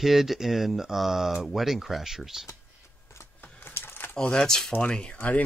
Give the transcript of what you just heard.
Kid in Wedding Crashers. Oh, that's funny. I didn't.